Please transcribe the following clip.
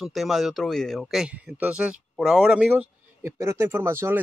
Un tema de otro video, ¿ok? Entonces, por ahora, amigos, espero esta información les